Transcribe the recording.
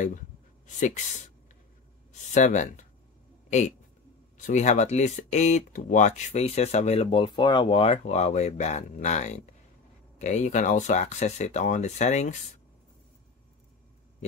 6, 7, 8. So we have at least 8 watch faces available for our Huawei Band 9. Okay, you can also access it on the settings.